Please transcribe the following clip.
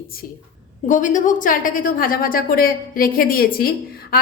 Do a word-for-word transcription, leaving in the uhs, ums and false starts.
গোবিন্দভোগ চালটাকে তো ভাজা ভাজা করে রেখে দিয়েছি।